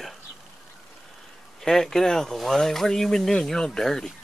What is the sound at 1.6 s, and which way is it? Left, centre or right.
Speech, centre.